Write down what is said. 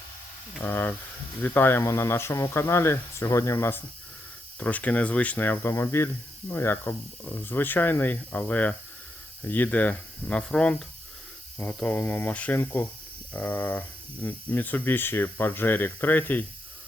Вітаємо на нашому каналі. Сьогодні у нас трошки незвичний автомобіль. Ну, як звичайний, але їде на фронт. Готовимо машинку. Mitsubishi Pajero 3.